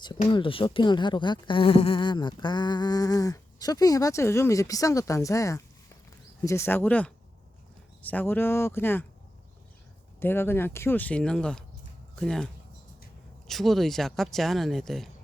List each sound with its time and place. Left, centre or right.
0.2 s speech: centre
10.2 s speech: centre
13.5 s speech: centre